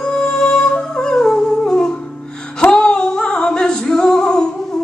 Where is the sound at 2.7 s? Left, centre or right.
Centre.